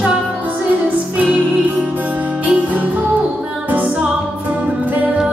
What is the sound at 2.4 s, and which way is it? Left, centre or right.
Music, right.